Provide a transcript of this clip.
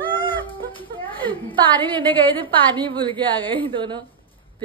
पानी लेने गए थे, पानी भूल के आ गए दोनों।